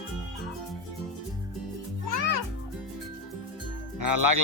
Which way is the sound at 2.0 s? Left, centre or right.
Right.